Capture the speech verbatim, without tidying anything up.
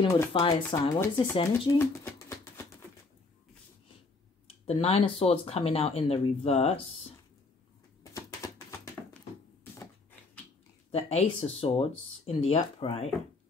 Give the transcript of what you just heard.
With a fire sign. What is this energy? The Nine of Swords coming out in the reverse. The Ace of Swords in the upright.